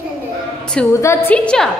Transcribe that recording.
To the teacher.